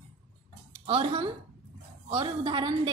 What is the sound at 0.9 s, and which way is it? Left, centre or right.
A woman's voice, centre.